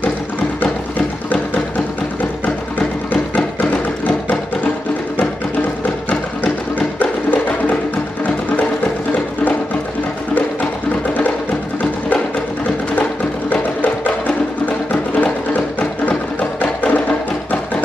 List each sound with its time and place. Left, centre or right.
3.1 s music: left
7.0 s music: left
9.1 s music: left
12.9 s music: left